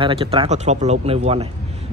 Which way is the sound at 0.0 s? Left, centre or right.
Right.